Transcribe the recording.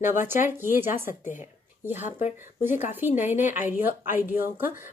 नवाचार किए जा सकते हैं। यहाँ पर मुझे काफ़ी नए नए आइडियाओं का।